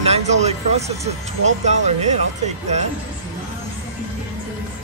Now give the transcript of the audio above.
Nines all the way across. That's a $12 hit. I'll take that.